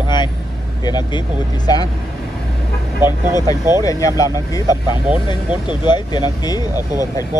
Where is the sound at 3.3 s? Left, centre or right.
Centre.